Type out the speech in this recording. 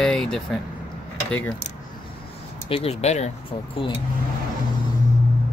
Way different. Bigger. Bigger is better for cooling.